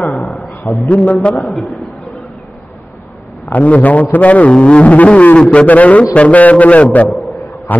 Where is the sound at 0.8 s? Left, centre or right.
Left.